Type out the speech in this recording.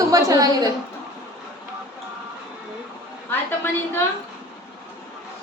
ತುಂಬಾ ಚೆನ್ನಾಗಿದೆ. ಆಯ್ತಮ್ಮ ನಿಂದು?